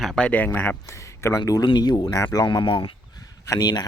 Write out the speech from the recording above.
หาป้ายแดงนะครับกำลังดูรุ่นนี้อยู่นะครับ ลองมามอง คันนี้นะครับ